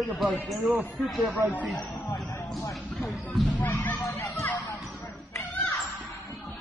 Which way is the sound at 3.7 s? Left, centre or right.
Left.